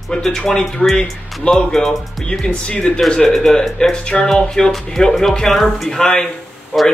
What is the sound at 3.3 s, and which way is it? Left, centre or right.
Speech, centre.